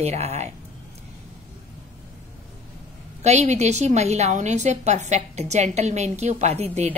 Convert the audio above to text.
दे रहा है। कई विदेशी महिलाओं ने उसे परफेक्ट जेंटलमैन की उपाधि दे।